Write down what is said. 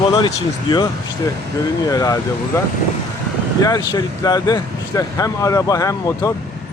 Arabalar için diyor. İşte görünüyor herhalde burada. Diğer şeritlerde işte hem araba hem motor.